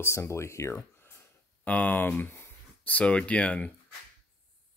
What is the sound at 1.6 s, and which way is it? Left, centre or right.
Speech, left.